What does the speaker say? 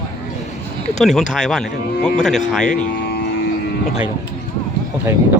ตัวนี้ผมทายบ้านเลยเด้อบ่ทันได้ขายเลยนี่ ของไผเนาะ ของไผของเจ้า